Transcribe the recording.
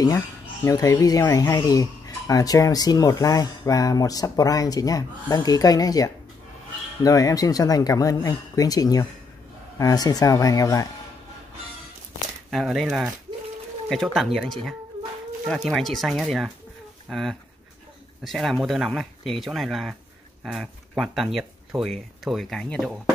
Nhé. Nếu thấy video này hay thì cho em xin một like và một subscribe anh chị nhé, đăng ký kênh đấy chị ạ. Rồi em xin chân thành cảm ơn quý anh chị nhiều. Xin chào và hẹn gặp lại. Ở đây là cái chỗ tản nhiệt anh chị nhé. Tức là khi mà anh chị xanh nhé thì là sẽ là motor nóng này, thì chỗ này là quạt tản nhiệt thổi cái nhiệt độ.